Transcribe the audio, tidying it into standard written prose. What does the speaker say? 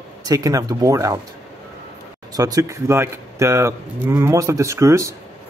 taking of the board out. So I took like the most of the screws.